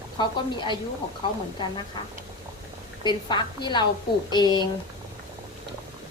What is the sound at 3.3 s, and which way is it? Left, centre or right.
A woman's voice, centre.